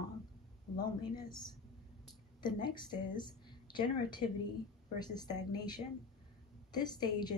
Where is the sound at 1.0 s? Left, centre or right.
Centre.